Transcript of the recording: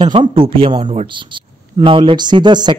From 2 PM onwards. Now let's see the second.